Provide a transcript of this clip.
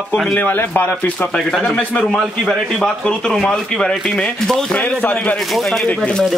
आपको मिलने वाला है 12 पीस का पैकेट। अगर मैं इसमें रुमाल की वैरायटी बात करूं तो रुमाल की वैरायटी में बहुत ढेर सारी वैरायटी है। देखिए।